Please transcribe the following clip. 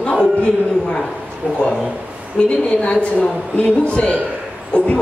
Na obi nni hɔ a. Wokɔ he? Me ne ne nante no, mehu sɛ obi.